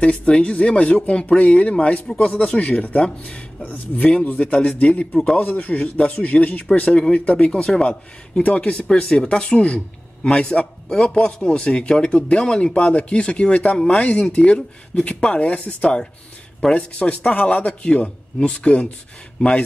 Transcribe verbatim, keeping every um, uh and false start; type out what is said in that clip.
É estranho dizer, mas eu comprei ele mais por causa da sujeira, tá? Vendo os detalhes dele, por causa da sujeira, a gente percebe que ele tá bem conservado. Então aqui se perceba, tá sujo, mas a, eu aposto com você que a hora que eu der uma limpada aqui, isso aqui vai estar mais inteiro do que parece estar. Parece que só está ralado aqui, ó, nos cantos, mas